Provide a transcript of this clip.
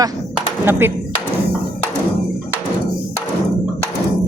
Napit.